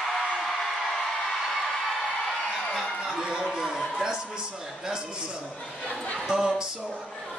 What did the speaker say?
Yeah, man. That's what's up. That's what's up. So.